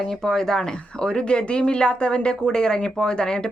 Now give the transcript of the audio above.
ഇറങ്ങിപ്പോയതാണ്. ഒരു ഗതിയുമില്ലാത്തവന്റെ കൂടെ ഇറങ്ങിപ്പോയതാണ്. എന്നിട്ട്.